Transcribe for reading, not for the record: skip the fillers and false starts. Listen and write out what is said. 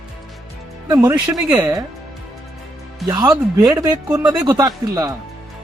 ಅಂದ್ರೆ ಮನುಷ್ಯನಿಗೆ ಯಾವ್ದು ಬೇಡಬೇಕು ಅನ್ನೋದೇ ಗೊತ್ತಾಗ್ತಿಲ್ಲ.